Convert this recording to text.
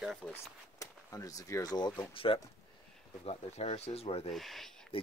Careful, it's hundreds of years old, don't trip. They've got their terraces where they